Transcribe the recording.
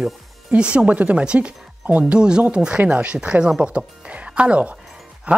Ici en boîte automatique, en dosant ton freinage, c'est très important. Alors,